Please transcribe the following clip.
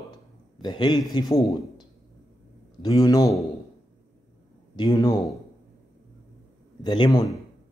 The healthy food. Do you know? Do you know the lemon?